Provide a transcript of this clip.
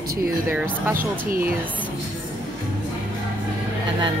To their specialties. And then